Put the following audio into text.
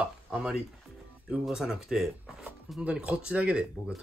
あまり動かさなくて、本当にこっちだけで僕は。